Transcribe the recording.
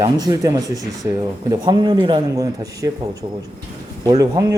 양수일 때만 쓸 수 있어요. 근데 확률이라는 거는 다시 CF하고 적어줘. 원래 확률.